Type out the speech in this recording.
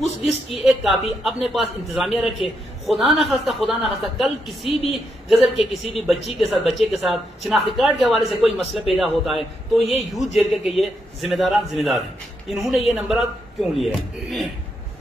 उस लिस्ट की एक कापी अपने पास इंतजामिया रखे। खुदा न खास्ता कल किसी भी गजर के किसी भी बच्ची के साथ, बच्चे के साथ शनाख्ती कार्ड के हवाले से कोई मसला पैदा होता है तो ये यूथ जिरगे के ये जिम्मेदार हैं। इन्होंने ये नंबर क्यों लिए हैं?